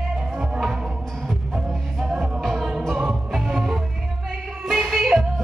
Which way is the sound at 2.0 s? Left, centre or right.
Centre.